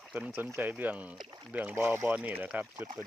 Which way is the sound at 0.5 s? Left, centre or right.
Right.